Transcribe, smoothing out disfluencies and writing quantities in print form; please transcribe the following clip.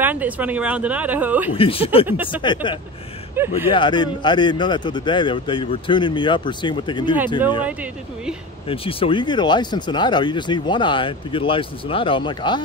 Bandits running around in Idaho. We shouldn't say that. But yeah, I didn't know that till today. They were tuning me up or seeing what they can do to tune me up. We had no idea, did we? And she said, well, you get a license in Idaho. You just need one eye to get a license in Idaho. I'm like, I